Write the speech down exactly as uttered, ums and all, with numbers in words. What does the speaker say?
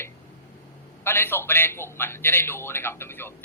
ก็เลยส่งไปในกลุ่มมันจะได้รู้นะครับท่านผู้ชม